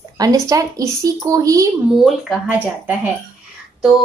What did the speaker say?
Understand? इसी को ही मोल कहा जाता है। तो।